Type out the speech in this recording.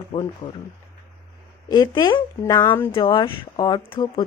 অর্পণ করুন। এতে নাম, যশ, অর্থ।